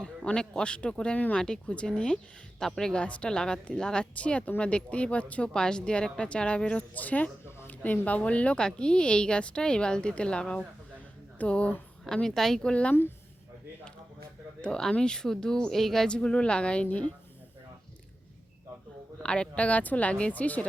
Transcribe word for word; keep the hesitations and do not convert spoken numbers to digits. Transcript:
অনেক কষ্ট করে আমি মাটি খুঁজে নিয়ে তারপরে গাছটা লাগাতে লাগাচ্ছি। আর তোমরা দেখতেই পাচ্ছ পাশ দিয়ে আর একটা চারা বেরোচ্ছে। রিম্পা বলল, কাকি এই গাছটা এই বালতিতে লাগাও, তো আমি তাই করলাম। তো আমি শুধু এই গাছগুলো লাগাইনি, আর একটা গাছও লাগিয়েছি, সেটা।